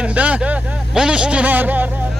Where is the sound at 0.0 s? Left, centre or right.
Right.